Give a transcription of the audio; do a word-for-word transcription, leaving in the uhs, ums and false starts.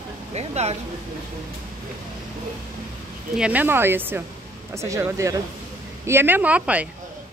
Verdade. E é menor esse, ó. Essa geladeira. E é menor, pai.